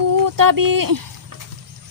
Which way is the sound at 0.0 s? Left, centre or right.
Right.